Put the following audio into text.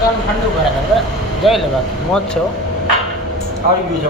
ઠંડુ ખરેખર, બરાબર. જોઈ લે, બાકી મોજ છે હો. આવી ગયું છે.